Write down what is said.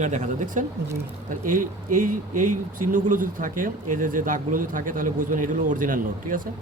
দেখা যায়, দেখছেন? জি। তাহলে এই এই এই চিহ্নগুলো যদি থাকে, এই যে যে দাগগুলো যদি থাকে, তাহলে বুঝবেন এটা হলো অরিজিনাল নোট, ঠিক আছে?